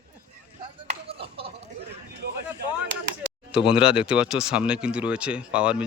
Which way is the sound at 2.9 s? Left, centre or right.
Right.